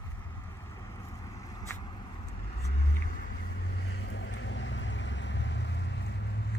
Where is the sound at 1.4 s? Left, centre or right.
Centre.